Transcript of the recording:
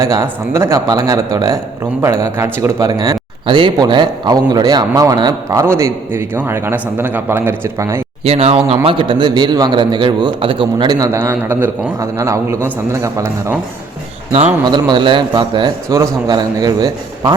அழகாக சந்தன காப்பு அலங்காரத்தோட ரொம்ப அழகாக காட்சி கொடுப்பாருங்க. அதே போல் அவங்களுடைய அம்மாவான பார்வதி தேவிக்கும் அழகான சந்தன காப்பு அலங்கரிச்சிருப்பாங்க. ஏன்னா அவங்க அம்மா கிட்டேருந்து வேல் வாங்குற நிகழ்வு அதுக்கு முன்னாடி நாள் தாங்க நடந்திருக்கும். அதனால் அவங்களுக்கும் சந்தன காப்பு அலங்காரம். நான் முதல் முதல்ல பார்த்த சூரசம்ஹார நிகழ்வு.